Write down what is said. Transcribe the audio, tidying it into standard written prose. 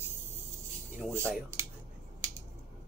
Inom muna tayo.